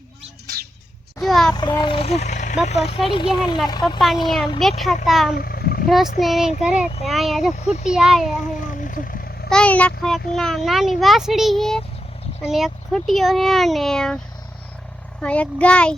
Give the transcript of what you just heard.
જો આપણે હવે જો બપોર સડી ગયા છે ને મારા પપ્પાની આમ બેઠા હતા આમ રસને એને ઘરે, તે અહીંયા જો ખૂટી આયા હે. આમ જો ત્રણ આખા, એક નાની વાસળી છે અને એક ખૂટીયો છે અને એક ગાય.